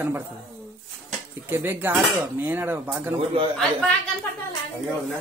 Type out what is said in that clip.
కనపడుతుంది. ఇక్కే బేగ్ కాదు, మెయిన్ ఆడ బాగా కనపడుతుంది. అది బాగా కనపడుతుంది.